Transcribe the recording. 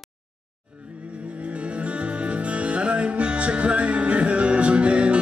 And I need to climb your hills and dales.